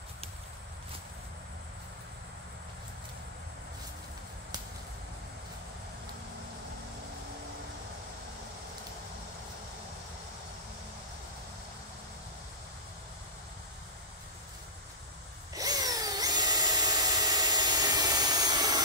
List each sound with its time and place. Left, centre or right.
15.5 s drill: centre